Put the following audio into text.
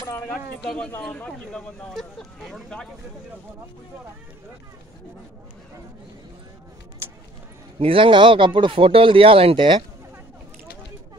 నిజంగా ఒకప్పుడు ఫోటోలు తీయాలంటే.